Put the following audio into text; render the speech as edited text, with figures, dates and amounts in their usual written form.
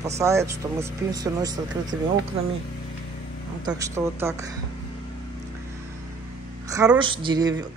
Спасает, что мы спим всю ночь с открытыми окнами. Ну, так что вот так. Хорош деревья.